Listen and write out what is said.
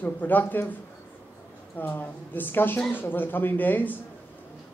To productive discussions over the coming days.